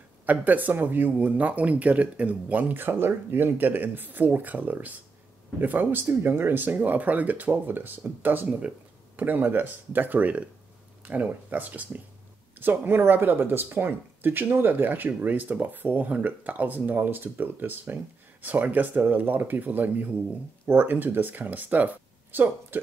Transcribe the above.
I bet some of you will not only get it in one color, you're going to get it in four colors. If I was still younger and single, I'll probably get 12 of this, a dozen of it. Put it on my desk, decorate it. Anyway, that's just me. So I'm going to wrap it up at this point. Did you know that they actually raised about $400,000 to build this thing? So I guess there are a lot of people like me who were into this kind of stuff. So to